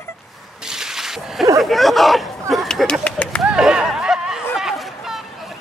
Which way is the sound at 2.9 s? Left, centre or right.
Left.